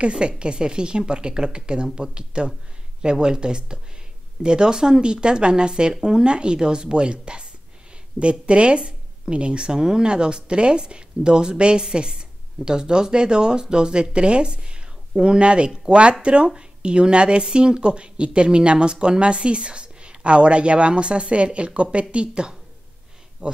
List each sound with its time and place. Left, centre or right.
0.0 s speech: right